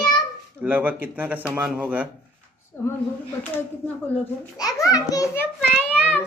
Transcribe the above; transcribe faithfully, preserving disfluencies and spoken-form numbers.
लगभग कितना का सामान होगा? सामान होगा पता है कितना होगा?